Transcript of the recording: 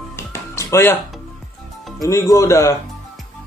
Oh ya, ini gue udah.